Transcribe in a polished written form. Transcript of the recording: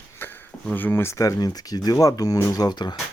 Вже в майстерні такі діла, думаю, завтра.